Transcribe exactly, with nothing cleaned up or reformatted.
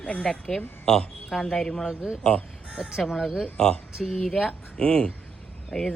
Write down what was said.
വെണ്ടക്കയും ആ കാന്താരിമുളക്, ആ പച്ചമുളക്, ആ ചീര, ഉം. വഴുത.